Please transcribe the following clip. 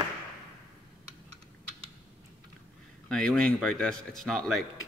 Now the only thing about this, it's not like